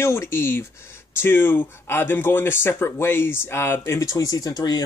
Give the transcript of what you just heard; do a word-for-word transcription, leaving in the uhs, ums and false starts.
Eve to uh, them going their separate ways uh, in between season three.